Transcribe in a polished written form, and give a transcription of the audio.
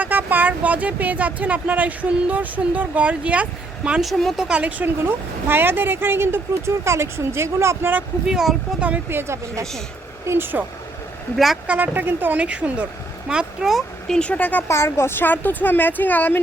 টাকা পার গজে পেয়ে যাচ্ছেন আপনারা এই সুন্দর সুন্দর গর্জিয়াস মানসম্মত কালেকশনগুলো। ভাইয়াদের এখানে কিন্তু প্রচুর কালেকশন, যেগুলো আপনারা খুবই অল্প দামে পেয়ে যাবেন। দেখেন 300, ব্ল্যাক কালারটা কিন্তু অনেক সুন্দর, মাত্র 300 টাকা পার গজ। সার্থ ছোঁয়া ম্যাচিং আলামিন।